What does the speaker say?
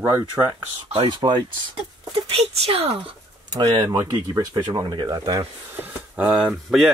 Road tracks, base plates. The picture! Oh yeah, my Geeky Bricks picture, I'm not going to get that down. But yeah,